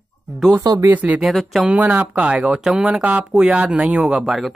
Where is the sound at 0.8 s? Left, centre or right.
Right.